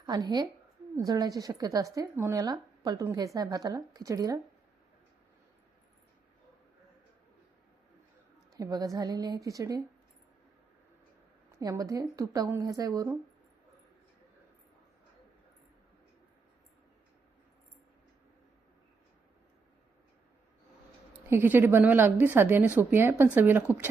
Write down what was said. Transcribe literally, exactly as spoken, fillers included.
आणि हे जळण्याची शक्यता असते, म्हणून याला पलटून घ्यायचं आहे भाताला, खिचडीला. हे बघा, झालेली आहे खिचडी. यामध्ये तूप टाकून घ्यायचं आहे वरून. ही खिचडी बनवायला अगदी साधी आणि सोपी आहे, पण चवीला खूप छान.